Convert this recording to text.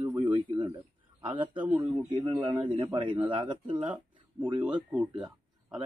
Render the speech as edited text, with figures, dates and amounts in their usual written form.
ഉപയോഗിക്കുന്നുണ്ട്. അകത്തെ മുറിവ് കൂട്ടി എന്നുള്ളതാണ് ഇതിനെ പറയുന്നത്. അകത്തുള്ള മുറിവ് കൂട്ടുക.